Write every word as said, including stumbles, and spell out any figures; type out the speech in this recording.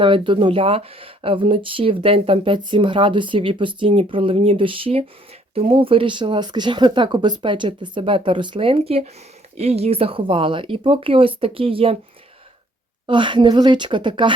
Навіть до нуля, вночі, вдень там п'ять-сім градусів і постійні проливні дощі. Тому вирішила, скажімо так, обезпечити себе та рослинки і їх заховала. І поки ось такі є невеличка така